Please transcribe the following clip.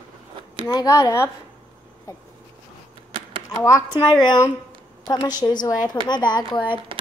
And I got up. I walked to my room, put my shoes away, put my bag away.